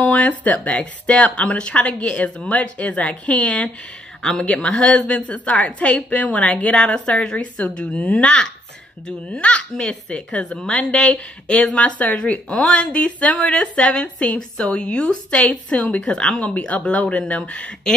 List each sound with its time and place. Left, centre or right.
0.0 s speech: left; by 4.5 s centre
4.5 s speech: left
16.0 s speech: centre